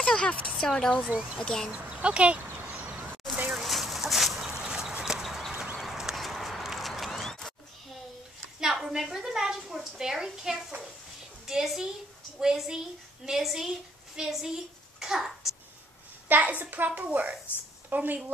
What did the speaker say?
I'll have to start over again. Okay. Okay. Now remember the magic words very carefully. Dizzy, Wizzy, Mizzy, Fizzy, cut. That is the proper words. Only.